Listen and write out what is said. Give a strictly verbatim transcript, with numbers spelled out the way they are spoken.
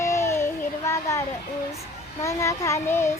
हिरवागार ऊस, मनाखाली.